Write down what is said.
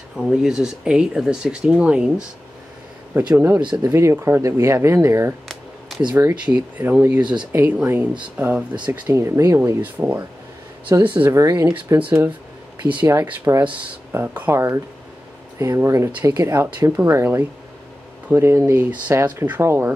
Only uses 8 of the 16 lanes, but you'll notice that the video card that we have in there is very cheap. It only uses 8 lanes of the 16. It may only use 4. So this is a very inexpensive PCI Express card, and we're going to take it out temporarily, put in the SAS controller.